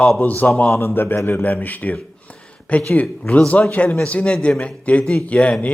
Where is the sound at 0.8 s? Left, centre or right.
Left.